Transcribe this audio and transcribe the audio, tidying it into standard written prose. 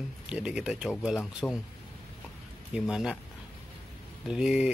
Jadi kita coba langsung gimana. Jadi.